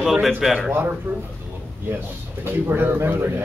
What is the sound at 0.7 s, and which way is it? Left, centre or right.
Speech, right.